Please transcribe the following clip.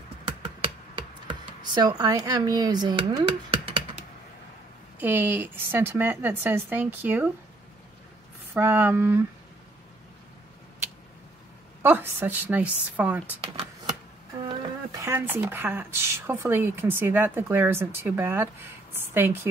So I am using a sentiment that says thank you from, oh, such nice font. Pansy Patch. Hopefully you can see that. The glare isn't too bad. It's thank you.